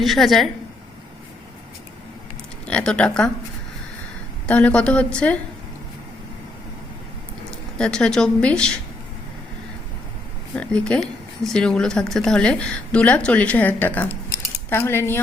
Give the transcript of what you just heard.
40,000 এত টাকা। তাহলে কত হচ্ছে? 4 6 24, এদিকে জিরোগুলো থাকছে, তাহলে 2,40,000 টাকা। তাহলে নিয়ম।